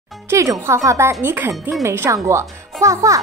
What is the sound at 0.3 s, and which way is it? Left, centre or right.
Speech, right.